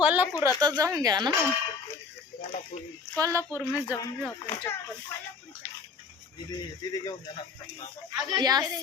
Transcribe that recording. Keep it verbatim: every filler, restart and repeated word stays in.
कोल्हापुरातच जाऊन घ्या ना मग. कोल्हापूर मध्ये जाऊन घेऊ आपण चप्पल. दीदी, दीदी घेऊन जाणार. या.